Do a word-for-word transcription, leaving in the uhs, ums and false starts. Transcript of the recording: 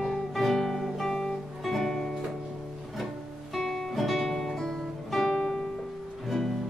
(no speech)